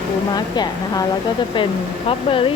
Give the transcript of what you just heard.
ปูม้าแกะนะคะ แล้วก็จะเป็น top berry.